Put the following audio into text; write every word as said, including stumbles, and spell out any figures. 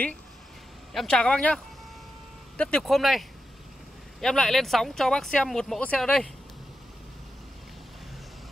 Em chào các bác nhé. Tiếp tục hôm nay em lại lên sóng cho bác xem một mẫu xe ở đây.